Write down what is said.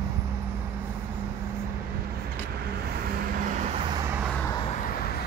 (no speech)